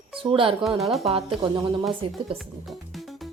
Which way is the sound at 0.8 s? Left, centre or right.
Centre.